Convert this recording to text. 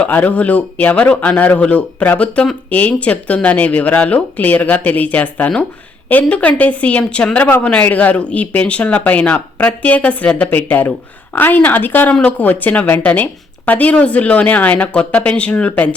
అర్హులు, ఎవరు అనర్హులు, ప్రభుత్వం ఏం చెప్తుందనే వివరాలు క్లియర్గా తెలియజేస్తాను. ఎందుకంటే సీఎం చంద్రబాబు నాయుడు గారు ఈ పెన్షన్ల పైన ప్రత్యేక శ్రద్ధ పెట్టారు. ఆయన అధికారంలోకి వచ్చిన వెంటనే 10 రోజుల్లోనే ఆయన కొత్త పెన్షన్లు.